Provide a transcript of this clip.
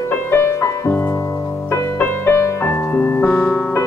(no speech)